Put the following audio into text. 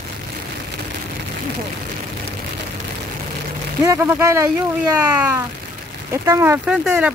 Mira cómo cae la lluvia. Estamos al frente de la